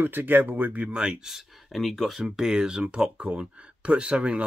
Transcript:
Together with your mates and you've got some beers and popcorn, put something